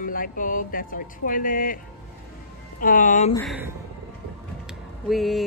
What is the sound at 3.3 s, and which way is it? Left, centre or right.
Speech, centre.